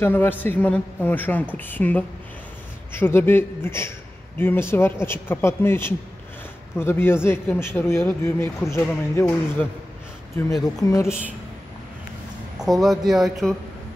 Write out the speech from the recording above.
Ekranı var Sigma'nın ama şu an kutusunda. Şurada bir güç düğmesi var açıp kapatma için. Burada bir yazı eklemişler, uyarı, düğmeyi kurcalamayın diye. O yüzden düğmeye dokunmuyoruz. Kollar Di2.